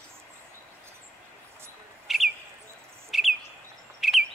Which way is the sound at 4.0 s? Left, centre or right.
Centre.